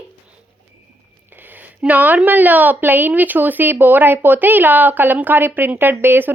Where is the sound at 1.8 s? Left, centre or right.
Right.